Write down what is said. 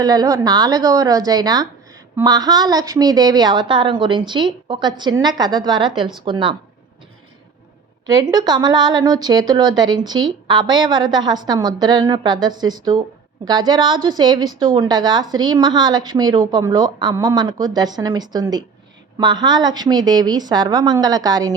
లలో నాలుగవ రోజైన మహాలక్ష్మీదేవి అవతారం గురించి ఒక చిన్న కథ ద్వారా తెలుసుకుందాం. రెండు కమలాలను చేతిలో ధరించి అభయవరద హస్త ముద్రలను ప్రదర్శిస్తూ గజరాజు సేవిస్తూ ఉండగా శ్రీ మహాలక్ష్మి రూపంలో అమ్మ మనకు దర్శనమిస్తుంది. మహాలక్ష్మీదేవి సర్వమంగళకారిణి.